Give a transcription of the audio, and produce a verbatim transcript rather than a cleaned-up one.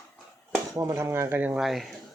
ว่ามันทำงานกันอย่างไร